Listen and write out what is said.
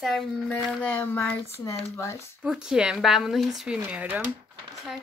Melanie Martinez var. Bu kim? Ben bunu hiç bilmiyorum.